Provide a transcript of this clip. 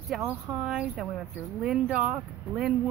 Delhi, then we went through Lyndoch, Linwood.